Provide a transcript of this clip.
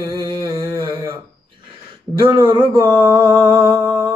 Dilruba.